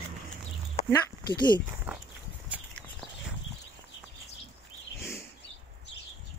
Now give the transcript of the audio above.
No, Kiki.